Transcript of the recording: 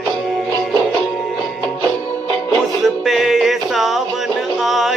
नहीं। उस पे ये सावन।